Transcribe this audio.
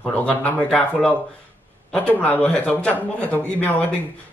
Khoảng độ gần 50k follow. Nói chung là rồi hệ thống chatbot, hệ thống email marketing.